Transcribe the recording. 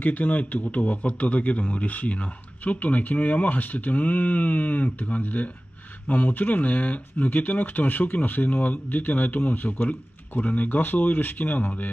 けてないってことを分かっただけでも嬉しいな。ちょっとね、昨日山走ってて、うーんって感じで。まあもちろんね、抜けてなくても初期の性能は出てないと思うんですよ。これね、ガスオイル式なので。